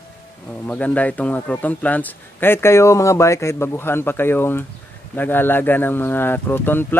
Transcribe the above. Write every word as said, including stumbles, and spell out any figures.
Oh, maganda itong mga croton plants. Kahit kayo mga bay, kahit baguhan pa kayong nag-aalaga ng mga croton plants.